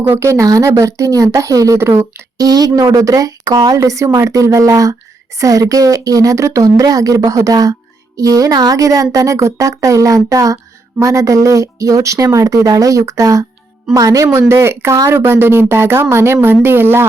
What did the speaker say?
ಹೋಗೋಕೆ ನಾನೇ ಬರ್ತೀನಿ ಅಂತ ಹೇಳಿದ್ರು. ಈಗ ನೋಡಿದ್ರೆ ಕಾಲ್ ರಿಸೀವ್ ಮಾಡ್ತಿಲ್ವಲ್ಲ, ಸರ್ಗೆ ಏನಾದ್ರೂ ತೊಂದರೆ ಆಗಿರಬಹುದಾ, ಏನಾಗಿದೆ ಅಂತಾನೆ ಗೊತ್ತಾಗ್ತಾ ಇಲ್ಲ ಅಂತ ಮನದಲ್ಲೇ ಯೋಚನೆ ಮಾಡ್ತಿದ್ದಾಳೆ ಯುಕ್ತ. ಮನೆ ಮುಂದೆ ಕಾರು ಬಂದು ನಿಂತಾಗ ಮನೆ ಮಂದಿ ಎಲ್ಲ.